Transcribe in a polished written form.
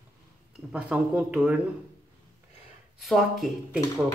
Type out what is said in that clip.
Vou passar um contorno. Só que tem que colocar.